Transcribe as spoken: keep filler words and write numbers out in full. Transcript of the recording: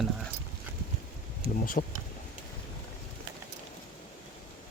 Na lumusot.